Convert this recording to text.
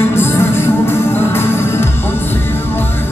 Verschwunden und viel.